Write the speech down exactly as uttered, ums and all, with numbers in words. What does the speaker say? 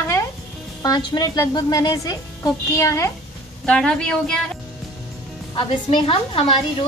है। पाँच मिनट लगभग मैंने इसे कुक किया है, गाढ़ा भी हो गया है। अब इसमें हम हमारी।